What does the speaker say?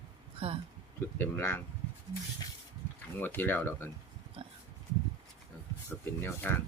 ค่ะ ชุดเต็มล่าง งวดที่แล้วดอกกัน ค่ะ ก็เป็นแนวทาง